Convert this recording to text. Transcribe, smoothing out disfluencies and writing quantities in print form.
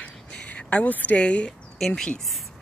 I will stay in peace.